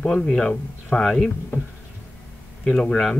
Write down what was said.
We have 5 kilograms.